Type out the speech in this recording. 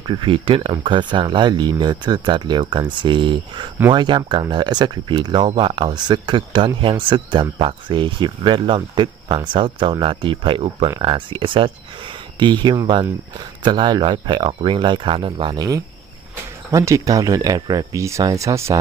SSPP တိုၼ်းဢမ်ႇၶႂ်ႈသၢင်ႈလၢႆးလီၼိူဝ်ၸိူဝ်ႉၸၢတ်ႈလဵဝ်ၵၼ်သေ မိူဝ်ႈယၢမ်းၵၢင်ၼႂ် SSPP လေႃးဝႃႉဢဝ်သိုၵ်းၶိုၵ်ႉတွၼ်းႁႅင်းသိုၵ်းၸမ်ပၢၵ်ႇသေ ႁိပ်ႇဝႅတ်ႉလွမ်ႉတိုၵ်းပၢင်သဝ်းၸဝ်ႈၼႃႈတီႈၽၢႆႇဢုပ်ႉပိူင်ႇ RCSS တီႈႁိမ်းဝၢၼ်ႈၸလၢႆးလွႆ ၽၢႆႇဢွၵ်ႇဝဵင်းလၢႆးၶႃႈၼၼ်ႉဝႃႈၼႆ။ ဝၼ်းထီႉ 9 လိူၼ်ဢေႇပရႄႇ ပီ 2023